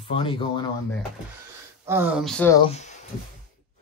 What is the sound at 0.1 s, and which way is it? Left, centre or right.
Speech, centre.